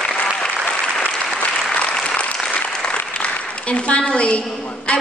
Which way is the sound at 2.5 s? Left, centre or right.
Left.